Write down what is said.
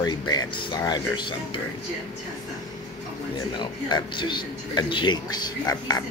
Very bad sign or something. You know, that's just a jinx. I